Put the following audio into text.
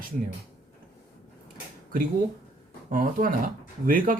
아쉽네요. 그리고 또 하나 외곽.